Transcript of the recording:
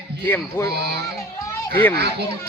ทีมผู้ ทีม